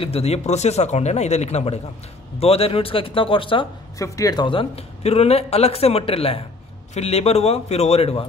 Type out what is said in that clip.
लिख दो, ये प्रोसेस अकाउंट है ना, इधर लिखना पड़ेगा। 2000 यूनिट्स का कितना कॉस्ट था, 58,000। फिर उन्होंने अलग से मटेरियल लाया, फिर लेबर हुआ, फिर ओवरहेड हुआ।